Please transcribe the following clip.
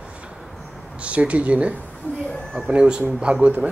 सेठी जी ने अपने उस भागवत में।